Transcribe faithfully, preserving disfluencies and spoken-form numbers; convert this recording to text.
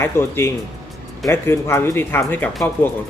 ายตัวจริง และคืนความยุติธรรมให้กับครอบครัวของ